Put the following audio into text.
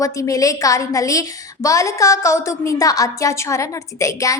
ಯುವತಿ ಮೇಲೆ ಕಾರಿನಲ್ಲಿ ಬಾಲಕ ಕೌತುಬ್ನಿಂದ ಅತ್ಯಾಚಾರ ನಡೆದಿದೆ. ಗ್ಯಾಂಗ್.